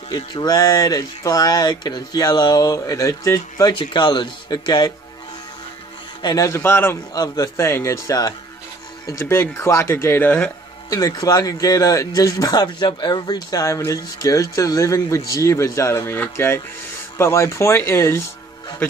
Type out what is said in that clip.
It's red, it's black, and it's yellow, and it's just a bunch of colors, okay? And at the bottom of the thing, it's a big Quackagator. And the Quackagator just pops up every time, and it scares the living bejeebers out of me, okay? But my point is,